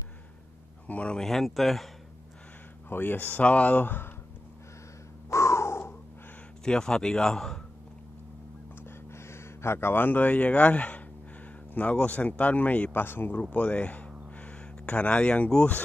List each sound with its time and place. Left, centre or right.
0.8 s speech: left
1.1 s speech: centre
2.9 s speech: left
3.7 s speech: left
5.3 s crow: left
6.6 s speech: centre
8.8 s a sound: left
11.7 s speech: left
13.4 s speech: left